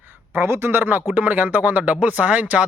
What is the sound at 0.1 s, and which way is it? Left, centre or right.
Speech, right.